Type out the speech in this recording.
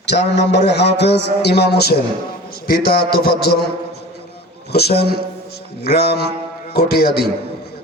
4 নম্বরে হাফেজ ইমাম হোসেন, পিতা তোফাজ্জল হোসেন, গ্রাম কটিয়াদি।